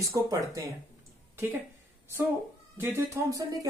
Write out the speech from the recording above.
इसको पढ़ते हैं, ठीक है। सो जे जे थॉम्सन ने क्या